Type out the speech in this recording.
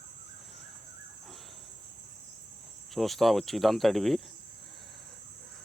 చూస్తా వచ్చి ఇదంతా అడవి.